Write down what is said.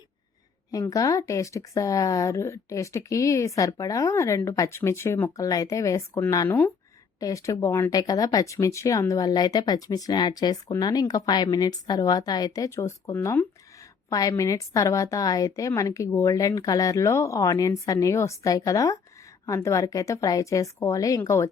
ఇంకా టేస్ట్కి సరిపడా 2 పచ్చిమిర్చి ముక్కలు అయితే వేసుకున్నాను. టేస్ట్కి బాగుంటాయి కదా పచ్చిమిర్చి, అందువల్ల అయితే పచ్చిమిర్చిని యాడ్ చేసుకున్నాను. ఇంకా 5 మినిట్స్ తర్వాత అయితే చూసుకుందాం. 5 మినిట్స్ తర్వాత అయితే మనకి గోల్డెన్ కలర్లో ఆనియన్స్ అనేవి వస్తాయి కదా, అంతవరకు అయితే ఫ్రై చేసుకోవాలి. ఇంకా.